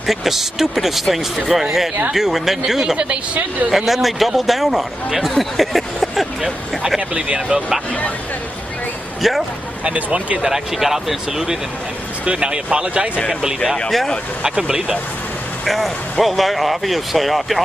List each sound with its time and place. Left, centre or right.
0.0 s speech: centre
5.4 s a sound: centre
7.0 s speech: right
7.3 s speech: right
9.2 s speech: centre
9.9 s speech: right
10.8 s speech: centre
12.3 s speech: right
13.3 s speech: right
13.8 s speech: centre
14.5 s speech: right
15.6 s speech: centre